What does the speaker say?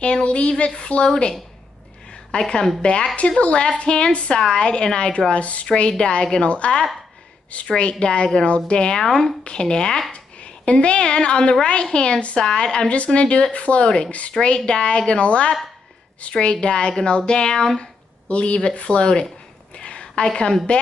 and leave it floating. I come back to the left-hand side and I draw a straight diagonal up, straight diagonal down, connect. And then on the right-hand side, I'm just going to do it floating. Straight diagonal up, straight diagonal down, leave it floating. I come back.